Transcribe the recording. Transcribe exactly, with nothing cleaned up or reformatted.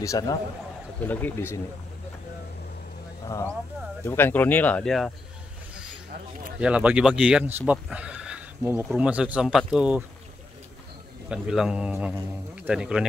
Di sana, satu lagi di sini. Ah, dia bukan kroni lah, dia yalah bagi-bagi kan, sebab mau berkerumun satu tempat tuh bukan bilang kita ni kroni.